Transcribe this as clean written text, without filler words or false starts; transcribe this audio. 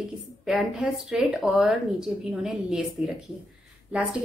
Pant है straight और नीचे भी इन्होंने लेस दे रखी है। इलास्टिक।